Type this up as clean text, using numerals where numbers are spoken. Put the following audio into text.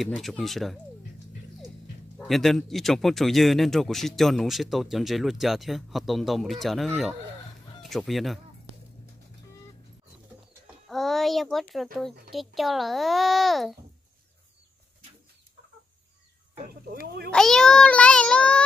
Này chụp hình sẽ đời. Hiện tại ít trồng phong trồng dư nên đâu cũng sẽ cho nó sẽ tàu chọn chế luôn cha thế họ tông tàu một đi cha nữa rồi chụp hình nữa. Ơi, giờ bố chủ tôi cho lỡ. Ôi lại luôn.